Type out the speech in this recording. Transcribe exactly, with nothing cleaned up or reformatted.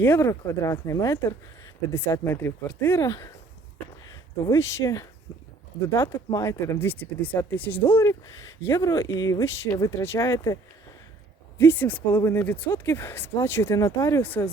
Євро, квадратний метр, п'ятдесят метрів квартира, то ви ще додаток маєте там двісті п'ятдесят тисяч доларів, євро, і ви ще витрачаєте вісім з половиною відсотків, сплачуєте нотаріусу.